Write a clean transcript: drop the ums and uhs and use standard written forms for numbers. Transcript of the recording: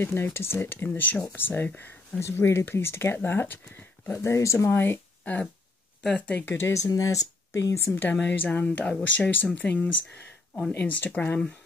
Did notice it in the shop, so I was really pleased to get that. But those are my birthday goodies, and there's been some demos, and I will show some things on Instagram.